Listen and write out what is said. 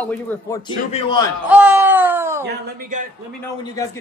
When you were 14. 2v1. Oh! Yeah, let me know when you guys get.